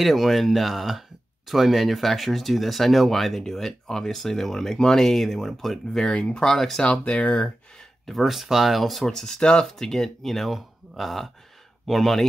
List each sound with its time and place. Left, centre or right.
0.0 s speech: centre
6.1 s speech: centre
6.8 s speech: left
8.1 s speech: centre
9.0 s speech: centre